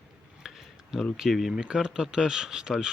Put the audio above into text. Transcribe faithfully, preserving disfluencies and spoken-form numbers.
На руків'ї мікарта теж, сталь.